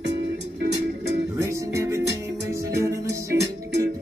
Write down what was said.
Erasing everything, racing out on the scene to keep the